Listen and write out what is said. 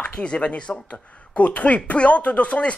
Marquise évanescente qu'aux truies puantes de son esprit.